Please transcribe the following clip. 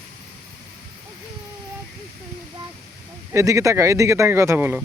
এদিকে তাকা, এদিকে তাকে কথা বলো।